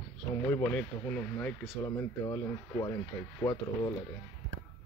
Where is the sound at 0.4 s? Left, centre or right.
Centre.